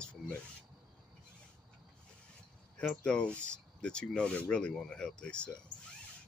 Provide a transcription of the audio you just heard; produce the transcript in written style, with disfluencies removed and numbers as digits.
For me. Help those that you know that really want to help themselves.